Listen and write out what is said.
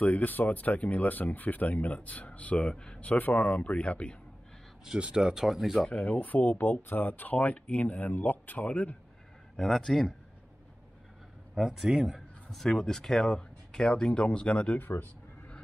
This side's taken me less than 15 minutes, so far I'm pretty happy. Let's just tighten these up. Okay, all four bolts are tight in and Loctited, and that's in. That's in. Let's see what this cow ding dong is going to do for us.